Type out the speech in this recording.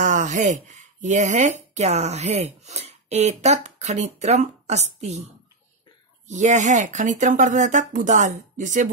है, यह क्या है। एतत् खनित्रम अस्ति, यह खनित्रम का अर्थ होता है कुदाल, जिसे।